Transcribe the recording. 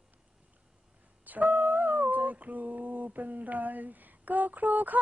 ตามใจครูเป็นไร ก็ครู